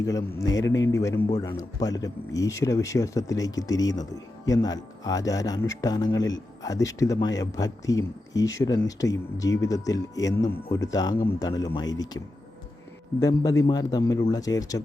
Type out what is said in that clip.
നേരിടേണ്ടി വരുമ്പോഴാണ് പലരും ഈശ്വരവിശ്വാസത്തിലേക്ക് തിരിയുന്നത്. എന്നാൽ ആചാരാനുഷ്ഠാനങ്ങളിൽ അധിഷ്ഠിതമായ ഭക്തിയും ഈശ്വരനിഷ്ഠയും ജീവിതത്തിൽ എന്നും ഒരു താങ്ങും തണലുമായിരിക്കും. ദമ്പതിമാർ തമ്മിലുള്ള ചേർച്ച.